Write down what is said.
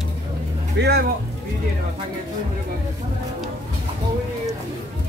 ပေးလိုက်ပေါ့ပြီးတယ်တော့ထိုင်နေကျွေးတယ်။